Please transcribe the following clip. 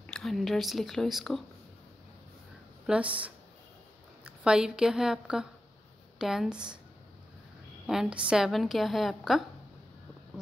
Hundreds लिख लो इसको, plus 5 क्या है आपका? टेंस, एंड 7 क्या है आपका?